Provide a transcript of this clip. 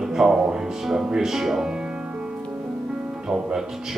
A call. He said, I miss y'all. Talk about the church.